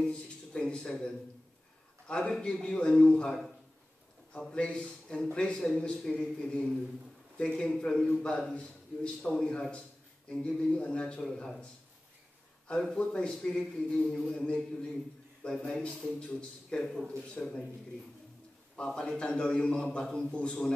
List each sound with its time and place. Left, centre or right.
0.0 s a man's voice: centre
13.0 s a man's voice: centre
18.8 s a man's voice: centre